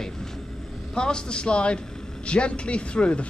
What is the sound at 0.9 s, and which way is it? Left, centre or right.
Speech, left.